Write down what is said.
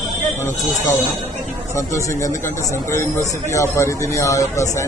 మనం చూస్తా ఉన్నాం సంతోషంగా. ఎందుకంటే సెంట్రల్ యూనివర్సిటీ ఆ పరిధిని, ఆ యొక్క.